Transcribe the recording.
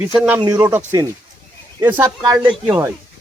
বিষের নাম নিউরোটক্সিন। এ সাপ কাটলে কি হয়?